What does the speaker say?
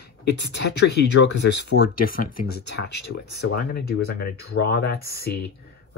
It's tetrahedral because there's four different things attached to it. So what I'm going to do is I'm going to draw that C.